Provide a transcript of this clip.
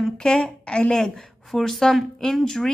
كعلاج، for some injury.